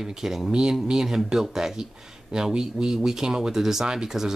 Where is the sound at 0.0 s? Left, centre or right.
Centre.